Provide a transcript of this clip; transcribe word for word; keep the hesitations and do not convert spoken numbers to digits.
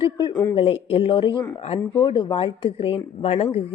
உங்களை எல்லோரையும் அன்போடு வாழ்த்துகிறேன், வணங்குகிறேன்.